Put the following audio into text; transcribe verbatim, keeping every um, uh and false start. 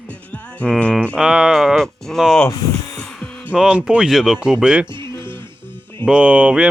Hmm, a no, no on pójdzie do Kuby, bo wiem,